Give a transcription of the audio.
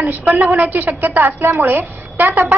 निष्पन्न होण्याची शक्यता असल्यामुळे त्या तपास.